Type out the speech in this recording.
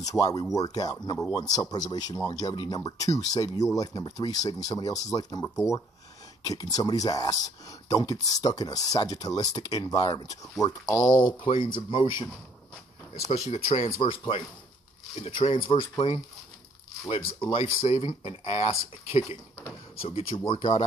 Why we work out. Number one, self-preservation, longevity. Number two, saving your life. Number three, saving somebody else's life. Number four, kicking somebody's ass. Don't get stuck in a sagittalistic environment. Work all planes of motion, especially the transverse plane. In the transverse plane lives life-saving and ass-kicking. So get your workout out.